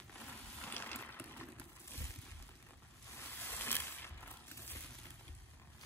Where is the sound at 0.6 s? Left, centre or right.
Left.